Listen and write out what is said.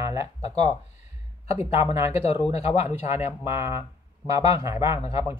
านแล้ว แต่ก็ ถ้าติดตามมานานก็จะรู้นะครับว่าอนุชาเนี่ยมาบ้างหายบ้างนะครับบาง